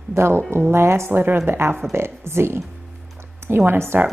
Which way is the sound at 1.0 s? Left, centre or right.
Right.